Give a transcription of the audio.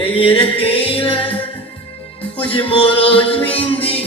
Egyre kérlek, hogy maradj mindig.